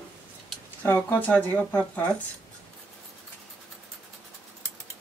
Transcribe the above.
So I'll cut out the upper part.